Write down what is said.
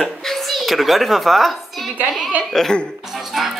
Kan du gøre det for far? Kan vi gøre det igen?